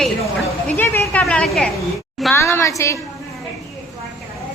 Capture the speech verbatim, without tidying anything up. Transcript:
விஜய் போயிருக்காப்ல அழைக்க. வாங்க மாச்சி.